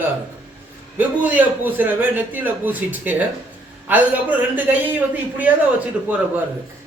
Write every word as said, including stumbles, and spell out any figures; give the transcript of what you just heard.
இருக்கும். விபூதியை பூசுறவன் நெத்தியில பூசிட்டு அதுக்கப்புறம் ரெண்டு கையையும் வந்து இப்படியே தான் வச்சுட்டு போற மாதிரி இருக்கு.